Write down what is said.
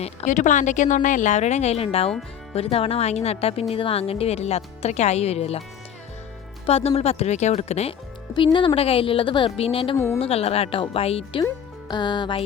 ഈ ഒരു പ്ലാന്റൊക്കെ എന്ന് പറഞ്ഞാൽ എല്ലാവരുടെയും കയ്യിലുണ്ടാവും. ഒരു തവണ വാങ്ങി നട്ടാൽ പിന്നെ ഇത് വാങ്ങേണ്ടി വരില്ല, അത്രയ്ക്കായി വരുമല്ലോ. അപ്പോൾ അത് നമ്മൾ 10 രൂപയ്ക്കാണ് കൊടുക്കുന്നത്. പിന്നെ നമ്മുടെ കയ്യിലുള്ളത് വെർബീനേന്റെ 3 കളറാട്ടോ. വൈറ്റും.